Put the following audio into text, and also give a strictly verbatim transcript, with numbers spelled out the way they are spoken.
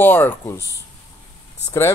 Porcos. Escreve.